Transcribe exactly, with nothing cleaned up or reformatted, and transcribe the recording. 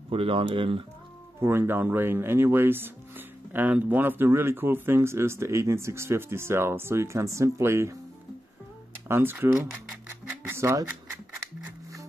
Put it on in pouring down rain anyways. And one of the really cool things is the eighteen six fifty cell. So you can simply unscrew the side.